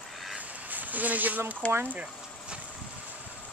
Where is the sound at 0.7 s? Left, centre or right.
Right.